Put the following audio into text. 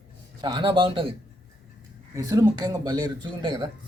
చాలా బాగుంటుంది. పెసులు ముఖ్యంగా భలే రుచిగా ఉంటాయి కదా.